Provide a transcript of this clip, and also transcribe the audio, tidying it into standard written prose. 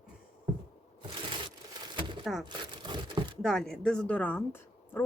Так, далі дезодорант.